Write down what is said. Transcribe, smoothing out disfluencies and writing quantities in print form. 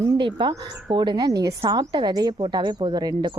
கண்டிப்பாக போடுங்க. நீங்கள் சாப்பிட்ட விதையை போட்டாவே போதும். ரெண்டு.